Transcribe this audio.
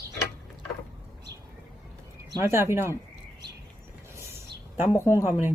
มาจ้าพี่น้อง ตำบักหุ่งค่ะมื้อนี้